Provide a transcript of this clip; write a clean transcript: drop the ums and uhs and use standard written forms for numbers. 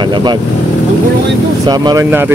Alabang. Sama rin natin.